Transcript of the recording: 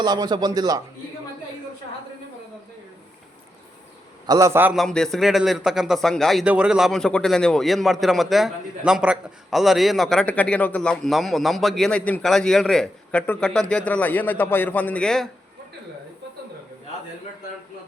ಲಾಭಾಂಶ ಬಂದಿಲ್ಲ. ಈಗ ಮತ್ತೆ 5 ವರ್ಷ ಆದ್ರೇನೆ ಬರೋದಂತ ಹೇಳಿ. ಅಲ್ಲ ಸರ್, ನಮ್ದು ಎಸ್ ಗ್ರೇಡಲ್ಲಿ ಇರ್ತಕ್ಕಂಥ ಸಂಘ ಇದುವರೆಗೂ ಲಾಭಾಂಶ ಕೊಟ್ಟಿಲ್ಲ. ನೀವು ಏನು ಮಾಡ್ತೀರಾ ಮತ್ತೆ? ಅಲ್ಲ ರೀ, ನಾವು ಕರೆಕ್ಟ್ ಕಟ್ಕೊಂಡು ಹೋಗ್ತಿಲ್ಲ. ನಮ್ಮ ಬಗ್ಗೆ ಏನೈತೆ ನಿಮ್ಮ ಕಾಳಜಿ ಹೇಳ್ರಿ. ಕಟ್ಟು ಕಟ್ಟು ಅಂತ ಹೇಳ್ತಿರಲ್ಲ, ಏನಾಯ್ತಪ್ಪ ಇರ್ಫಾನ್ ನಿನಗೆ? ಯಾವ್ದು ಹೆಲ್ಮೆಟ್?